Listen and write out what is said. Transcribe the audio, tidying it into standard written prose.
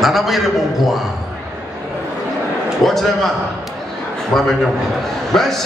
Nana mo yere mo nko a. Wɔkyerɛ ma. Ma me nwom. Bɛnhyɛ.